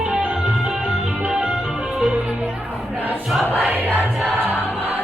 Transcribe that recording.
আমরা সবাই রাজা।